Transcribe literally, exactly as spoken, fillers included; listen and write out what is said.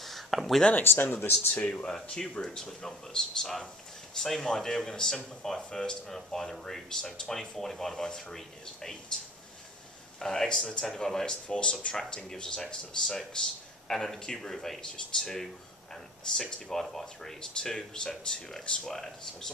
Um, we then extended this to uh, cube roots with numbers. So same idea, we're going to simplify first and then apply the root. So twenty-four divided by three is eight. Uh, x to the ten divided by x to the four, subtracting gives us x to the six. And then the cube root of eight is just two, and six divided by three is two, so two x squared. So